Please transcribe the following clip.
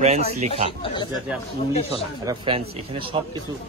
French লেখা, এটা ইংলিশও না, এটা ফ্রেঞ্চ। এখানে সবকিছু।